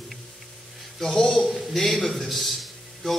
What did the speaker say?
The whole name of this